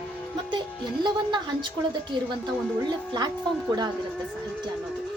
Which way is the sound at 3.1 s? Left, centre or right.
Right.